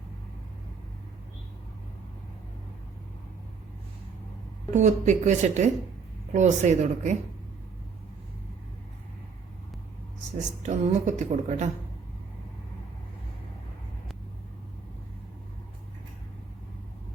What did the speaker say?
Tooth പിക്ക് വെച്ചിട്ട് close ചെയ്ത് കൊടുക്കുക. ജസ്റ്റ് ഒന്ന് കുത്തി കൊടുക്കാം കേട്ടോ.